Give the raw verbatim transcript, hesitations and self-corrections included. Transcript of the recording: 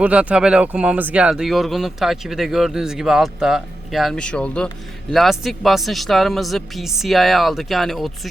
Burada tabela okumamız geldi. Yorgunluk takibi de gördüğünüz gibi altta gelmiş oldu. Lastik basınçlarımızı P S I'ye aldık. Yani otuz üç.